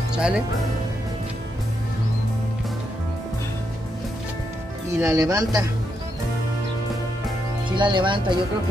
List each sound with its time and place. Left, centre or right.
0.1 s speech: centre
4.9 s speech: centre
7.7 s speech: centre